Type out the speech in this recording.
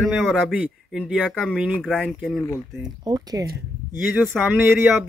में और अभी इंडिया का mini grand canyon बोलते हैं। ओके। ये जो सामने एरिया आप।